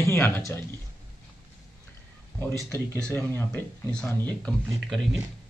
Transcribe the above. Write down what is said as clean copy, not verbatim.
नहीं आना चाहिए। और इस तरीके से हम यहाँ पे निशान ये कंप्लीट करेंगे।